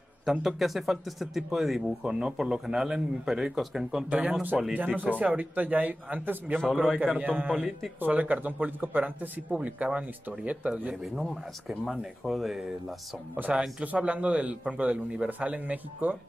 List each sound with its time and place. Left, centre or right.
0.2 s speech: centre
4.1 s a man's voice: right
11.8 s speech: centre
13.5 s a man's voice: right